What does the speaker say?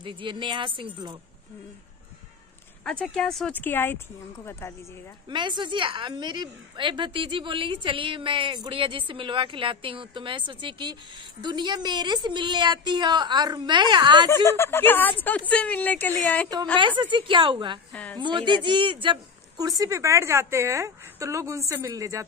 दीजिए, नेहा सिंह ब्लॉग। अच्छा, क्या सोच के आई थी हमको बता दीजिएगा। मैं सोची, मेरी भतीजी बोली कि चलिए मैं गुड़िया जी से मिलवा खिलाती हूँ, तो मैं सोची कि दुनिया मेरे से मिलने आती है और मैं आज हमसे मिलने के लिए आई। तो मैं सोची क्या हुआ, हाँ, मोदी जी जब कुर्सी पे बैठ जाते हैं तो लोग उनसे मिलने जाते।